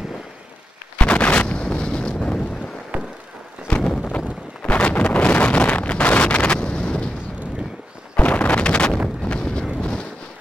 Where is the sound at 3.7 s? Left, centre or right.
Left.